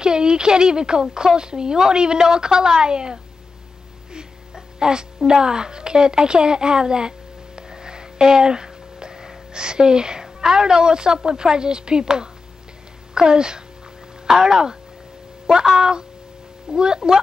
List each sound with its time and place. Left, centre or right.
0.0 s a woman's voice: right
4.1 s wail: right
9.5 s a woman's voice: right
14.2 s speech: centre
15.8 s a woman's voice: right